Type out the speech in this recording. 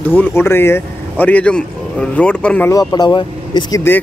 धूल उड़ रही है और ये जो रोड पर मलबा पड़ा हुआ है इसकी देख।